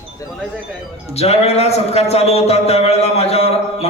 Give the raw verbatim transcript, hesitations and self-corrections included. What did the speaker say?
ज्या वेळेला सत्कार चालू होता, त्यावेळेला माझ्या.